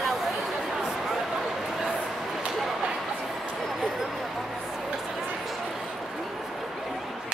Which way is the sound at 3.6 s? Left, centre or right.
Centre.